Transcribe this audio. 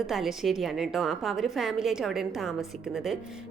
തലശ്ശേരിയാണ് കേട്ടോ. അപ്പോൾ അവർ ഫാമിലിയായിട്ട് അവിടെയാണ് താമസിക്കുന്നത്.